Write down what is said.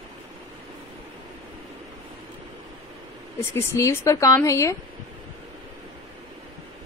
इसकी स्लीव्स पर काम है ये।